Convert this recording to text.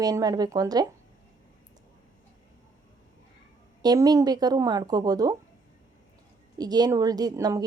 ಏನು ಮಾಡಬೇಕು ಅಂದರೆ ಎಮ್ಮಿಂಗ್ ಬೇಕಾದ್ರೂ ಮಾಡ್ಕೋಬೋದು. ಈಗೇನು ಉಳ್ದಿದ್ದು ನಮಗೆ.